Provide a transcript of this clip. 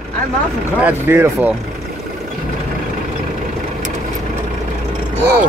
I'm awful close. That's beautiful. Whoa.